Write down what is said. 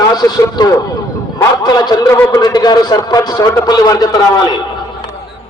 ఆశీస్సులతో మార్తల చంద్రబాబు రెడ్డి గారు సర్పంచ్ చౌటపల్లి వారి జత రావాలి.